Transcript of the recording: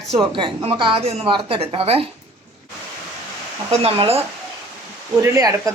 ഒക്കെ നമുക്ക് ആദ്യം ഒന്ന് വറുത്തെടുക്കാവേ. അപ്പം നമ്മൾ ഉരുളി അടുപ്പത്ത്.